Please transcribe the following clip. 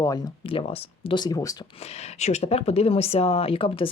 Для вас досить гостро. Що ж, тепер подивимося, яка буде.